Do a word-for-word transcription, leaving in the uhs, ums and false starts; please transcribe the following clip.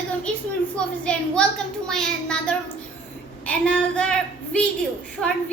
It's me, Rufo and welcome to my another another video, short.